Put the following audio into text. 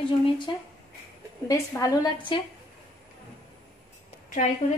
জমেছে, বেশ ভালো লাগছে। ট্রাই করে।